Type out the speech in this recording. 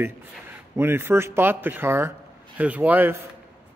When he first bought the car, his wife